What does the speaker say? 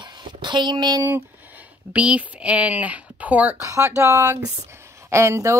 Cayman beef and pork hot dogs, and those.